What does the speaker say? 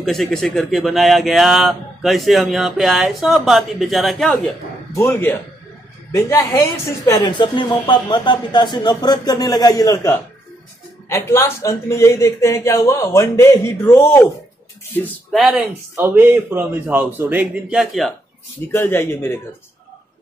कैसे कैसे करके बनाया गया, कैसे हम यहाँ पे आए, सब बात ही बेचारा क्या हो गया, भूल गया। Benja hates his parents, अपने माता पिता से नफरत करने लगा ये लड़का। एट लास्ट अंत में यही देखते हैं क्या हुआ, one day he drove his parents away from his house. और एक दिन क्या किया, निकल जाइए मेरे घर से।